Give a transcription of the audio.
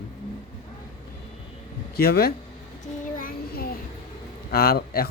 কি হবে? 017। আর এখন।